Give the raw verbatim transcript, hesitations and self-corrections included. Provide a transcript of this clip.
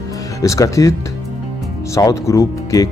इस कथित south group के।